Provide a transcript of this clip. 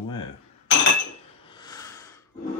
Where?